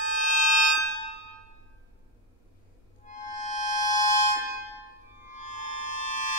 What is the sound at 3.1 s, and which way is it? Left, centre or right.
Music, left.